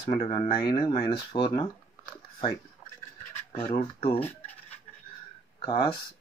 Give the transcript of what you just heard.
9 minus 4னா 5. இப்போ root 2 cos.